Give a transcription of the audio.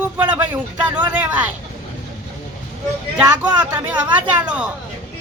પડે ભાઈ, ઊંઘતા ન રહેવાય. જાગો તમે, અવાજ આલો.